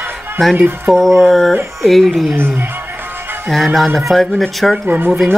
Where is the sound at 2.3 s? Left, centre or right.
Right.